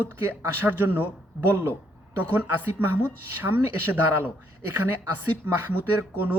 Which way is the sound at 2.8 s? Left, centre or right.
Right.